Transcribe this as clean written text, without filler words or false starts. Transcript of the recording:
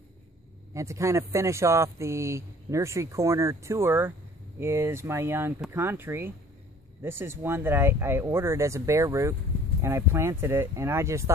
And to kind of finish off the nursery corner tour is my young pecan tree. This is one that I ordered as a bare root, and I planted it, and I just thought